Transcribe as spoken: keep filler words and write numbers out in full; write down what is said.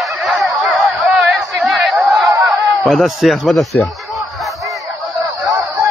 Vai dar certo, vai dar certo.